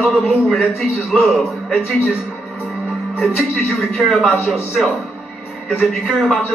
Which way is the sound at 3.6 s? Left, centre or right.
Centre.